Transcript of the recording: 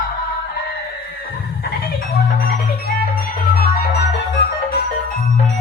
(no speech)